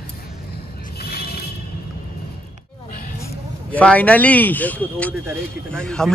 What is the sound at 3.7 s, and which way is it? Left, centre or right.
A man's voice, centre.